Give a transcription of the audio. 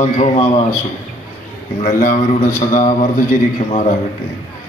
ബന്ധവും ആവാസവും നിങ്ങളെല്ലാവരോടും സദാ വർദ്ധിച്ചിരിക്കുമാറാകട്ടെ.